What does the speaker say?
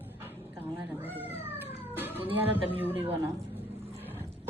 ကောင်းလိုက်တာမဟုတ်ဘူး။ဒီနေ့ကတော့တစ်မျိုးလေးပေါ့နော်။